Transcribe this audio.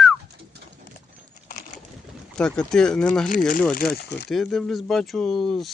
Так, а ти не наглій, альо, дядько, ти дивлюсь, бачу.